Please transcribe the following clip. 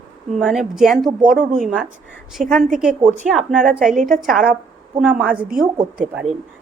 মানে জ্যান্ত বড় রুই মাছ, সেখান থেকে করছি। আপনারা চাইলে এটা চারাপোনা মাছ দিয়েও করতে পারেন।